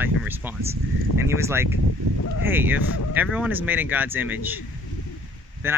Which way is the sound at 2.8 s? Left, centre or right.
Left.